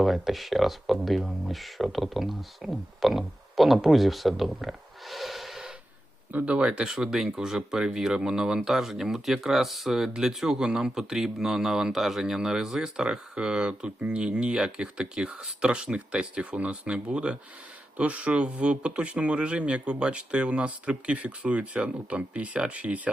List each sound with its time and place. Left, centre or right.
0.0 s speech: centre
6.3 s speech: right
6.9 s speech: centre; by 23.1 s right